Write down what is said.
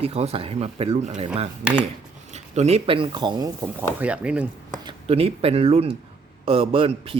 ที่เขาใส่ให้มาเป็นรุ่นอะไรมากนี่ ตัวนี้เป็นของผมขอขยับนิดนึง ตัวนี้เป็นรุ่น Urban P.